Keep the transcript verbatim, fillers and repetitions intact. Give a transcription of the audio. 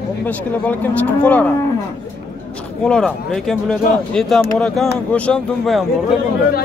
o'n besh kilo balkim chiqib qolar ham. Chiqib qolar ham. Lekin bularda et ham bor ekan, go'sht ham, dumba ham bor-da bunda.